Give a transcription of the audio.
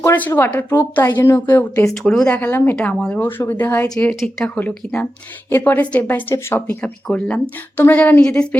করেছিল ওয়াটারপ্রুফ, তাই জন্য ওকে টেস্ট করেও দেখালাম, এটা আমাদেরও সুবিধা হয় যে ঠিকঠাক হলো কি না। এরপরে step by step সব মেকআপই করলাম। তোমরা যারা নিজেদের